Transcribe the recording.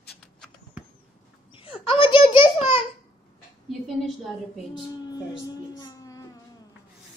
I will do this one. You finish the other page first, please.